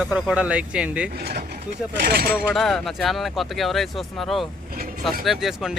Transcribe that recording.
ఒక్కరు కూడా లైక్ చేయండి. చూసే ప్రతి ఒక్కరు కూడా నా ఛానల్ని కొత్తగా ఎవరైతే చూస్తున్నారో సబ్స్క్రైబ్ చేసుకోండి.